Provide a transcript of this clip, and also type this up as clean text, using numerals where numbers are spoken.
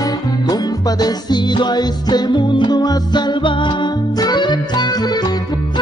Compadecido a este mundo a salvar.